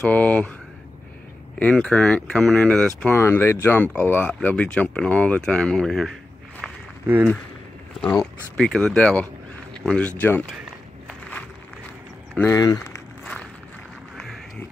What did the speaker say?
Whole incurrent coming into this pond, they jump a lot. They'll be jumping all the time over here. And then, oh, speak of the devil, one just jumped. And then